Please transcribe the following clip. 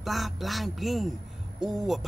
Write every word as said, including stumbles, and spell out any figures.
Blah, blah, bling. Ooh,